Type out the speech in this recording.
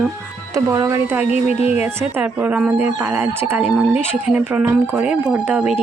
তো বড় গাড়ি তো আগেই বেরিয়ে গেছে। তারপর আমাদের পাড়ার যে কালী মন্দির সেখানে প্রণাম করে বড়দাও বেরিয়ে।